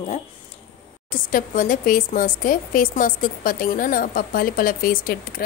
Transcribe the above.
Next step வந்து face mask. Face மாஸ்க்குக்கு பார்த்தீங்கன்னா நான் பப்பாளி பழ பேஸ்ட் எடுத்துக்கிறேன்.